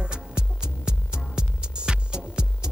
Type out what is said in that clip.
(no speech)